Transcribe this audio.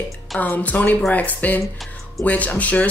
Toni Braxton, which I'm sure